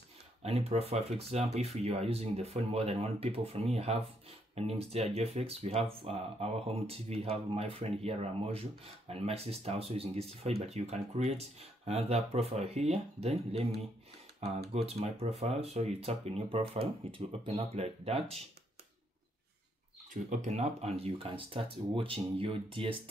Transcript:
Any profile. For example, if you are using the phone more than one people, for me, I have my name's there, Jeffx. We have our home TV, have my friend here, Ramojo, and my sister also using this TV. But you can create another profile here. Then let me go to my profile. So you tap in your profile, it will open up like that. It will open up and you can start watching your DStv.